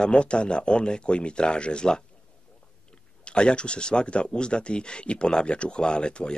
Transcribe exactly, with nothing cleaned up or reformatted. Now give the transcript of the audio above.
Sramota na one koji mi traže zla. A ja ću se svagda uzdati i ponavljat ću hvale tvoje.